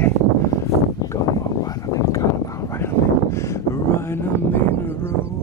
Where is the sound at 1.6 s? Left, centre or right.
Left.